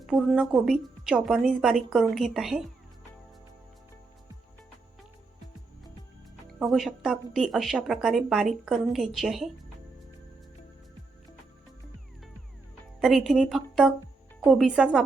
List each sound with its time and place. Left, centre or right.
0.0 s a woman's voice: centre
6.5 s a woman's voice: centre
13.0 s a woman's voice: centre